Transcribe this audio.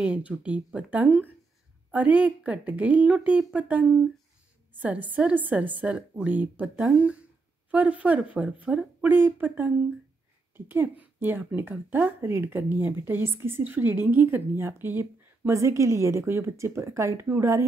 जुटी पतंग, अरे कट गई लुटी पतंग, sir sir sir sir उड़ी पतंग, फर फर फर फर उड़ी पतंग। ठीक है, ये आपने कविता रीड करनी है बेटा, इसकी सिर्फ रीडिंग ही करनी है आपकी, ये मज़े के लिए। देखो ये बच्चे काइट भी उड़ा रहे।